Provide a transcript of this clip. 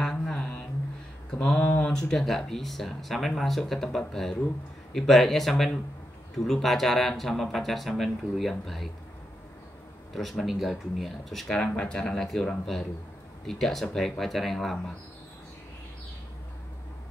Come on, sudah nggak bisa. Sampean masuk ke tempat baru, ibaratnya sampean dulu pacaran sama pacar sampean dulu yang baik, terus meninggal dunia, terus sekarang pacaran lagi orang baru, tidak sebaik pacaran yang lama.